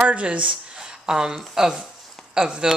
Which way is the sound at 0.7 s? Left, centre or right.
Centre.